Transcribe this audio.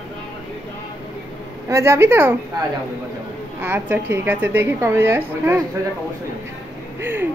এবার যাবি তো? হ্যাঁ যাবো, এবার যাবো। আচ্ছা ঠিক আছে, দেখি কবে যাস। হ্যাঁ। অবশ্যই।